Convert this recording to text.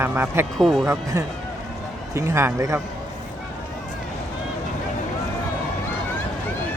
มาแพ็คคู่ครับ ทิ้งห่างเลยครับ